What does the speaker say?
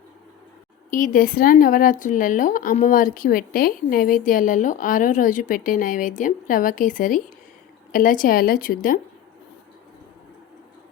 ఈ దసరా నవరాత్రులలో అమ్మవారికి పెట్టే నైవేద్యాలలో ఆరో రోజు పెట్టే నైవేద్యం రవ్వ కేసరి ఎలా చేయాలో చూద్దాం.